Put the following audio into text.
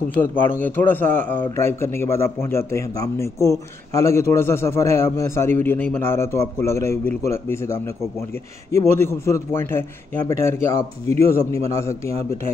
खूबसूरत पहाड़ों के थोड़ा सा ड्राइव करने के बाद आप पहुंच जाते हैं दामन कोह। हालांकि थोड़ा सा सफ़र है, अब मैं सारी वीडियो नहीं बना रहा तो आपको लग रहा है बिल्कुल अभी से दामन कोह पहुंच गए। ये बहुत ही खूबसूरत पॉइंट है, यहाँ पे ठहर के आप वीडियोज़ अपनी बना सकते हैं, यहाँ पे ठहर।